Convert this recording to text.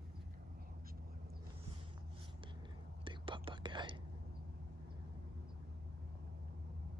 Big putt-putt guy.